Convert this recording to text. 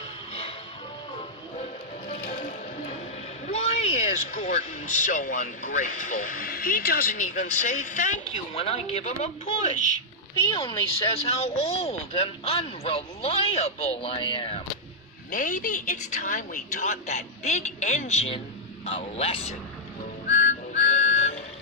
Why is Gordon so ungrateful? He doesn't even say thank you when I give him a push. He only says how old and unreliable I am. Maybe it's time we taught that big engine a lesson.